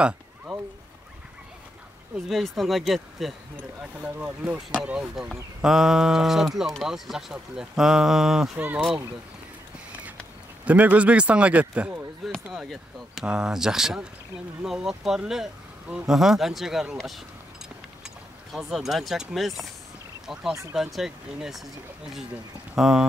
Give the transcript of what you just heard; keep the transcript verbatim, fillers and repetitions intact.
Ал Өзбекстанга кетти. Бир акалар бар эле, ошолор алды аны. Жакшы ат эле алды, агычы жакшы ат эле. Ошону алды. Демек, Өзбекстанга кетти. Ооба, Өзбекстанга кетти ал. Жакшы. Мына ат бар эле, бул данчак аралаш. Таза данчак эмес, атасы данчак, энеси өзүбүздөн.